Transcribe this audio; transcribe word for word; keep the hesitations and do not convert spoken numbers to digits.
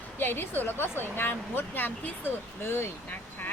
ใหญ่ที่สุดแล้วก็สวยงามงดงามที่สุดเลยนะคะ